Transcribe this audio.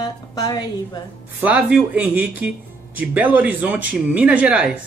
Paraíba. Flávio Henrique, de Belo Horizonte, Minas Gerais.